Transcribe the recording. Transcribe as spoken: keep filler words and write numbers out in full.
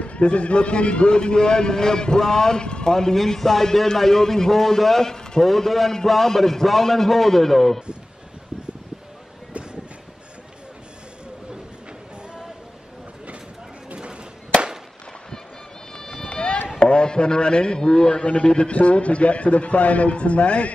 This is looking good here. Nia Brown on the inside there. Niobe Holder. Holder and Brown, but it's Brown and Holder though. Off and running. Who are going to be the two to get to the final tonight?